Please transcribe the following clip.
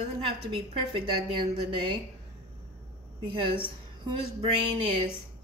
Doesn't have to be perfect at the end of the day, because whose brain is?